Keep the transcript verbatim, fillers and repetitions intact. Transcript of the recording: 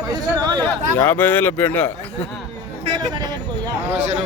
యాభై వేల బెండ.